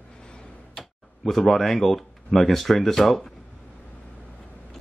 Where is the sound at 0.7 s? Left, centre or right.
Centre.